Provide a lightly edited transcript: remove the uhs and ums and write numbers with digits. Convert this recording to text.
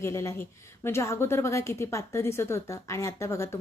गेलेलं आहे. म्हणजे अगोदर बघा किती पातळ दिसत होतं आणि आता बघा.